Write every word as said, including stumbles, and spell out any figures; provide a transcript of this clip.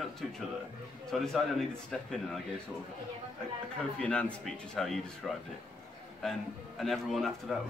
Up to each other. So I decided I needed to step in, and I gave sort of a, a Kofi Annan speech, is how you described it. And and everyone after that.